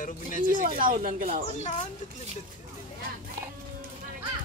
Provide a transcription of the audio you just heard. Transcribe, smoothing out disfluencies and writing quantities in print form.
Iyâ, laonan ke laon.